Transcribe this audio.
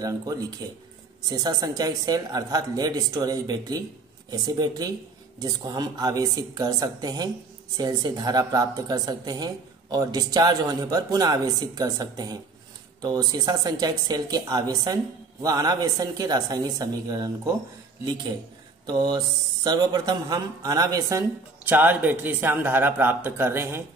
को लिखे। सीसा संचायक सेल अर्थात lead storage battery, ऐसी बैटरी जिसको हम आवेशित कर सकते हैं, सेल से धारा प्राप्त कर सकते हैं और डिस्चार्ज होने पर पुनः आवेशित कर सकते हैं। तो सीसा संचायक सेल के आवेशन व अनावेशन के रासायनिक समीकरण को लिखे। तो सर्वप्रथम हम अनावेशन चार्ज बैटरी से हम धारा प्राप्त कर रहे हैं।